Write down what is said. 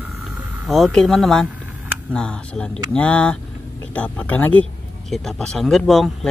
Oke teman-teman. Nah, selanjutnya kita apakan lagi? Kita pasang gerbong.